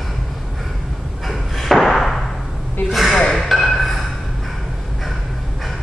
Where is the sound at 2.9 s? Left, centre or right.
Centre.